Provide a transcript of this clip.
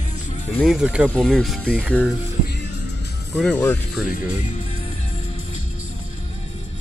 It needs a couple new speakers, but it works pretty good.